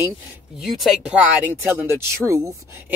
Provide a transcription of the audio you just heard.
You take pride in telling the truth.